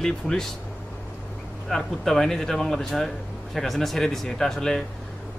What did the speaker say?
Police আর কুত্তা বাহিনী যেটা বাংলাদেশে শেখ হাসিনা ছেড়ে দিছে, এটা আসলে।